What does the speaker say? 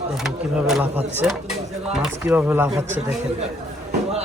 দেখেন কিভাবে লাফাচ্ছে মাছ, কিভাবে লাফাচ্ছে দেখেন।